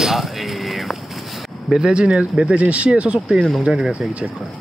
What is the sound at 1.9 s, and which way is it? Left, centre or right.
Speech, right.